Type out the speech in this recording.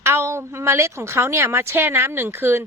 เอาเมล็ดของเขาเนี่ยมาแช่น้ำ1 คืน